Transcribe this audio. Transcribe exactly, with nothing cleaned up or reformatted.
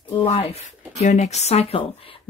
life, your next cycle.